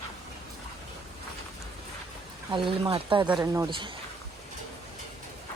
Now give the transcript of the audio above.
ಅಲ್ಲಿ ಮಾಡ್ತಾ ಇದ್ದಾರೆ ನೋಡಿ.